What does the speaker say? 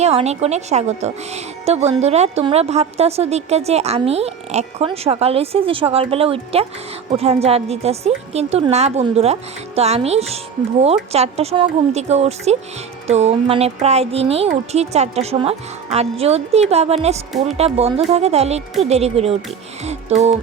অনেক অনেক স্বাগত। তো বন্ধুরা, তোমরা ভাবতাছো দিকা যে আমি এখন সকাল হয়েছে, যে সকালবেলা উঠটা উঠান ঝাড় দিতেছি, কিন্তু না বন্ধুরা। তো আমি ভোর 4টার সময় ঘুম থেকে উঠছি। তো মানে প্রায় দিনই উঠি 4টার সময়, আর যদি বাবানের স্কুলটা বন্ধ থাকে তাহলে একটু দেরি করে উঠি। তো।